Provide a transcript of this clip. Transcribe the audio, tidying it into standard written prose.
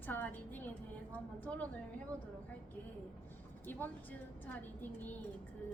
자 리딩에 대해서 한번 토론을 해보도록 할게. 이번 주차 리딩이 그